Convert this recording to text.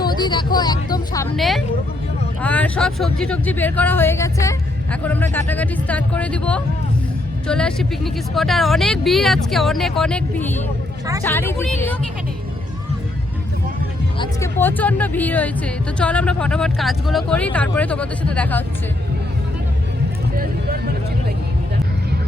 নদী দেখো একদম সামনে, আর সব সবজি টবজি বের করা হয়ে গেছে। এখন আমরা কাটাকাটি স্টার্ট করে দিব। চলে আসছি পিকনিক স্পট, আর অনেক ভিড় আজকে, অনেক অনেক ভিড় চারিদিকে। আজকে প্রচন্ড ভিড় হয়েছে। তো চল আমরা ফটাফট কাজগুলো করি, তারপরে তোমাদের সাথে দেখা হচ্ছে।